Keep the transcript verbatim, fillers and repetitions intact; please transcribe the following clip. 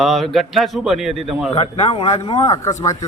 ઘટના શું બની હતી તમારા? ઘટના ઉણાજમાં અકસ્માત.